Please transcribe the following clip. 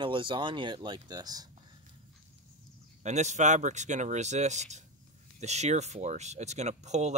Lasagna it like this. And this fabric's going to resist the shear force. It's going to pull